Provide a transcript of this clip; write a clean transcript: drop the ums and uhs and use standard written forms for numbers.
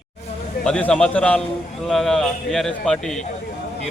10 సంవత్సరాలుగా BRS party ఈ